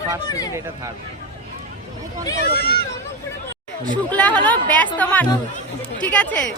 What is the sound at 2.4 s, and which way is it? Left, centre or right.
Speech, left.